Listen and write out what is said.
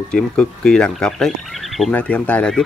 Chim cực kỳ đẳng cấp đấy. Hôm nay thì em Tài lại tiếp.